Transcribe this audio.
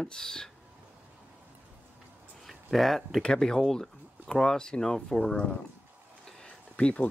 That, the Kepi hold cross, you know, for the people.